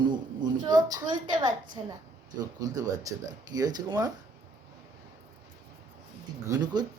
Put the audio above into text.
গুনু চোখ খুলতে পারছে না। চোখ খুলতে পারছে না। কি হয়েছে গো মা? গুনু।